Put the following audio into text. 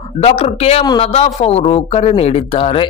Doctor KM Nadaf ಅವರು ಕರೆ ನೀಡಿದ್ದಾರೆ.